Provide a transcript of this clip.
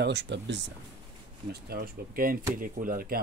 تاعو شباب بزاف، القماش تاعو شباب، كاين فيه les couleurs كامل.